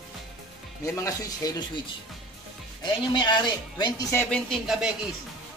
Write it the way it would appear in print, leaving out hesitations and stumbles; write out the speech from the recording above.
May mga switch, halo switch. Ayan yung may-ari, 2017 Kabekis.